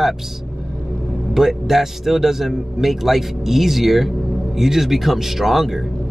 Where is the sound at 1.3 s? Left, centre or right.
Centre.